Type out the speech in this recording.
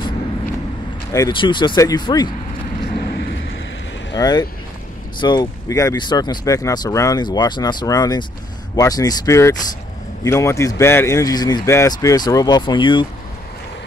Hey, the truth shall set you free. All right? So we got to be circumspect in our surroundings, watching our surroundings, watching these spirits. You don't want these bad energies and these bad spirits to rub off on you.